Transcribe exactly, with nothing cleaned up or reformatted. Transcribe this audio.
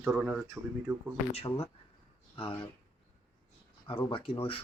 বিতরণের ছবি ভিডিও করবো ইনশাল্লাহ। আর আরও বাকি নয়শো।